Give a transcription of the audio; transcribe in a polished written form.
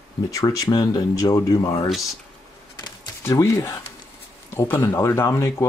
Mitch Richmond and Joe Dumars. Did we open another Dominique